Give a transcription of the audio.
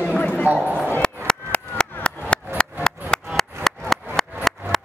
All.